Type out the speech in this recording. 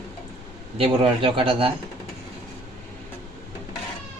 লেবুর রস দিয়েও কাটা যায়।